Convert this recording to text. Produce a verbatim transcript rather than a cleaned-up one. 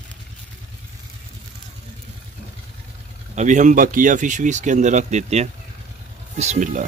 अभी हम बकिया फ़िश भी इसके अंदर रख देते हैं। बिस्मिल्लाह।